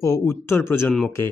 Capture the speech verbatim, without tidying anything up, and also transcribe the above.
ও উত্তর প্রজন্মকে।